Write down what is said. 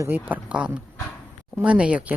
Живий паркан. У мене, як я